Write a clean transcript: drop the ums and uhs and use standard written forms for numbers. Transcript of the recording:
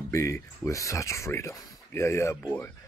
Be with such freedom. Yeah, yeah, boy.